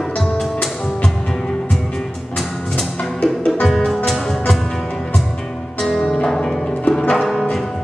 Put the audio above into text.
(no speech)